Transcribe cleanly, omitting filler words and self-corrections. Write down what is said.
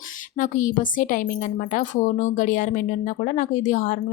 నాకు ఈ బస్సే టైమింగ్ అనమాట. ఫోను గడియారం ఎన్ని ఉన్నా కూడా నాకు ఇది హార్న్.